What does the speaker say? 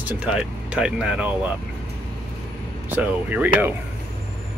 And tighten that all up. So here we go.